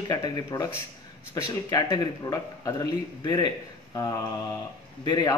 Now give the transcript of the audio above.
Category products, special category product, ಅದರಲ್ಲಿ ಬೇರೆ ಬೇರೆ ಯಾವ.